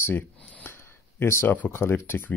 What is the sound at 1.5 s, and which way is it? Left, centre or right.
Speech, left.